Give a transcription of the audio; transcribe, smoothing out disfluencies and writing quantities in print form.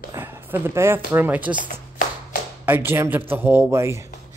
For the bathroom, I jammed up the hallway.